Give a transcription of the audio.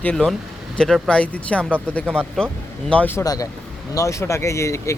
Loan, যেটার price দিচ্ছি আমরা আপনাদেরকে মাত্র 900 টাকায়। 900 টাকায় যে।